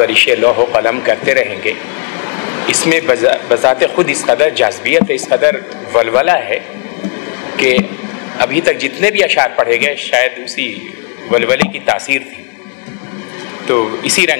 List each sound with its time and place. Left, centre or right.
0.0 s a man's voice: left
13.7 s a man's voice: left